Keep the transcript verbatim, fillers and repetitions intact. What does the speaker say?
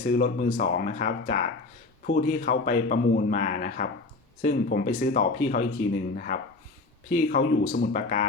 ซื้อรถมือสองนะครับ จากผู้ที่เขาไปประมูลมานะครับ ซึ่งผมไปซื้อต่อพี่เขาอีกทีหนึ่งนะครับ พี่เขาอยู่สมุทรปราการ